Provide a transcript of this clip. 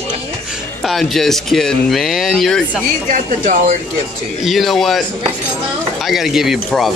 I'm just kidding, man. He's got the dollar to give to you. You know what? I got to give you props.